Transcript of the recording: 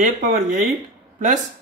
A power 8 plus.